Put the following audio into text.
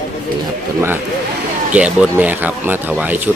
นี่ครับเพิ่นมา แก่บนแม่ครับ มาถวายชุด